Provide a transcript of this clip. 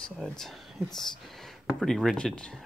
Sides. It's pretty rigid.